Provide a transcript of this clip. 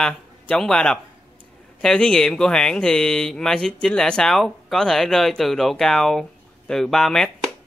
Chống va đập. Theo thí nghiệm của hãng thì Magic 906 có thể rơi từ độ cao từ 3 m.